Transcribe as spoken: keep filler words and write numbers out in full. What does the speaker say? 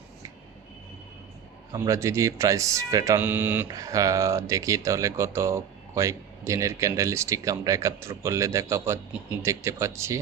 আমরা যদি price pattern দেখি, তাহলে গত কয়েক দিনের ক্যান্ডেলস্টিক আমরা একাত্র করলে দেখা দেখতে পাচ্ছি।